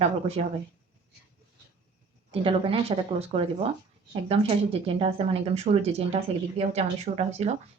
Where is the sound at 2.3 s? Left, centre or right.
Right.